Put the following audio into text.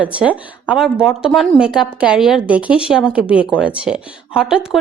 আমার বর্তমান makeup career দেখেই সে আমাকে বিয়ে করেছে। হঠাৎ করে।